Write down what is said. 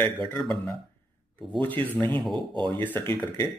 Gutter बनना, तो वो चीज़ नहीं हो और ये सेटल करके।